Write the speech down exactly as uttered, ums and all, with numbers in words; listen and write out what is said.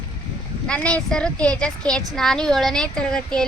ನನ್ನ ಹೆಸರು Tejas K H. ನಾನು ಏಳನೇ ತರಗತಿಯಲ್ಲಿ.